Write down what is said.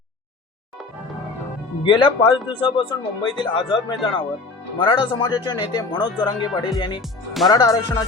गेल्या 5 दिवसापासून मुंबईतील आझाद मैदानावर मराठा समाजाचे नेते मनोज जरांगे पाटील यांनी मराठा आरक्षणाच्या.